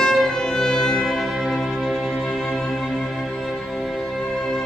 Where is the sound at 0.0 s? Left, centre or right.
Centre.